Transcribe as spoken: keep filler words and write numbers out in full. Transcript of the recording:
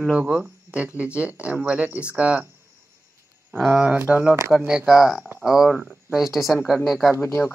लोगो देख लीजिए M wallet, इसका डाउनलोड करने का और रजिस्ट्रेशन करने का वीडियो।